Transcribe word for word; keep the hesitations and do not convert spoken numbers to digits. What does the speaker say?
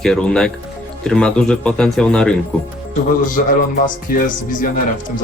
Kierunek, który ma duży potencjał na rynku. Czy uważasz, że Elon Musk jest wizjonerem w tym